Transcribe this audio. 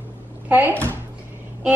Okay?